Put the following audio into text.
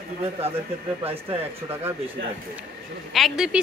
তাদের ক্ষেত্রে প্রাইসটা 100 টাকা বেশি থাকবে। এক দুই পিস।